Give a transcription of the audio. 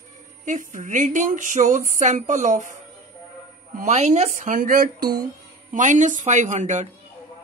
If reading shows sample of -100 to -500,